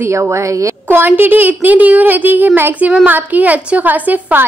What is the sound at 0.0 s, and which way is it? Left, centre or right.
Speech, right.